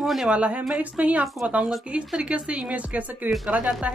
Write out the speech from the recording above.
होने वाला है। मैं इसमें ही आपको बताऊंगा कि इस तरीके से इमेज कैसे क्रिएट करा जाता है।